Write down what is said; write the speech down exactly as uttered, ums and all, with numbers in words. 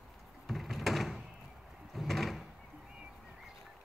(no speech)